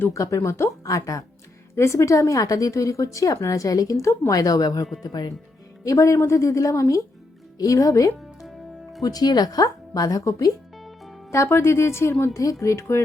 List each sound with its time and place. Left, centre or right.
0.1 s speech: left
4.3 s speech: left
5.0 s speech: left
5.8 s speech: left
8.4 s music: centre
9.0 s speech: left
10.8 s music: centre
11.3 s a woman's voice: left
12.3 s speech: left